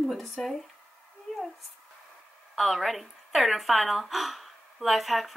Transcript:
I'm going to say yes. Alrighty, third and final life hack.